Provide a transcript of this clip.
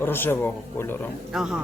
Рожевого кольору. Ага.